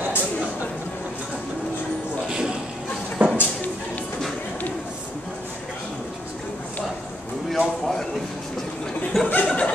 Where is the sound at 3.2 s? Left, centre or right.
Right.